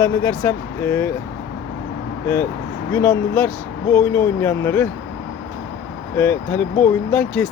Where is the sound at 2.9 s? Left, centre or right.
Centre.